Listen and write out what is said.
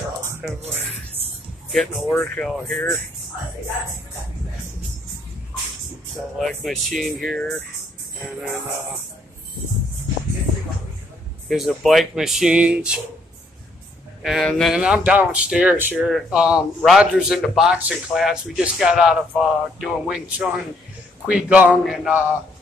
Everyone's getting a workout here. The leg machine here, and then here's the bike machines. And then I'm downstairs here. Roger's in the boxing class. We just got out of doing Wing Chun, Qigong, and